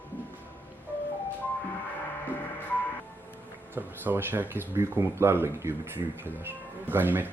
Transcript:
Tabii savaşa herkes büyük umutlarla gidiyor, bütün ülkeler. Ganimet.